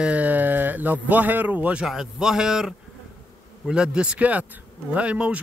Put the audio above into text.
للظهر ووجع الظهر وللديسكات، وهي موجودة.